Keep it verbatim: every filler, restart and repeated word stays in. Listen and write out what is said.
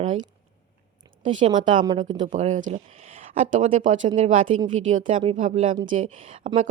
হয়। তো সে মতো আমারও কিন্তু উপকার হয়ে গেছিলো। আর তোমাদের পছন্দের বাথিং ভিডিওতে আমি ভাবলাম যে আমার।